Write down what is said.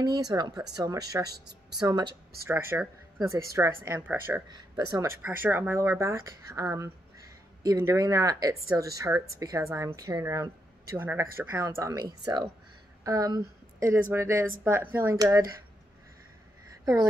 Knee, so I don't put so much stressor. I was gonna say stress and pressure, but so much pressure on my lower back. Even doing that, it still just hurts because I'm carrying around 200 extra pounds on me. So it is what it is, but feeling good. I really